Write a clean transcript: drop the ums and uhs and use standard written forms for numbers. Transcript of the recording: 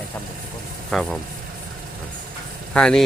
ทำบุญทุกคน ครับผม ท้ายนี้